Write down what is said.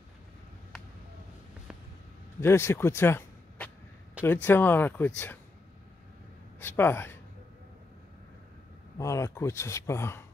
Gde si, kuca? Kuca, mala kuca. Spavaj. Mala kuca spava.